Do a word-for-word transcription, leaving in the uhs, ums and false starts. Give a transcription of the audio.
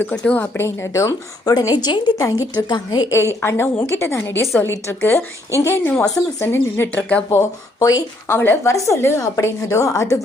இருக்கட்டும் அப்படின்னதும் உடனே ஜெயந்தி தாங்கிட்டு இருக்காங்க. ஏய் அண்ணா, உன்கிட்ட தானடி சொல்லிட்டு இருக்கு, இங்கே என்ன மொச மொசன்னு நின்றுட்டு இருக்க, போ போய் அவளை வர சொல்லு அப்படின்னதும் அது.